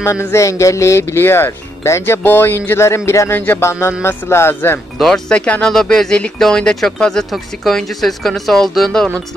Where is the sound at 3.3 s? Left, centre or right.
Left.